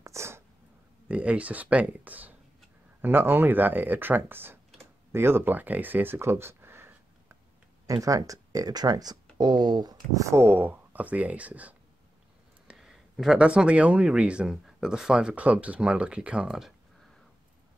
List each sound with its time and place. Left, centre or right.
0.0 s a sound: right
1.0 s speech: centre; by 6.9 s right
7.8 s speech: right
9.4 s speech: right
10.2 s speech: right
12.7 s speech: centre